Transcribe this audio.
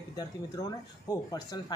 विद्यार्थी मित्रांनो, हो, पर्सनल.